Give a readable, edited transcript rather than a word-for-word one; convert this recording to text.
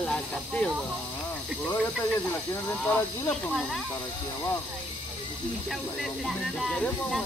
Al castillo, ¿no? Ah, pero yo te dije, si la quieren rentar aquí, la podemos rentar aquí abajo.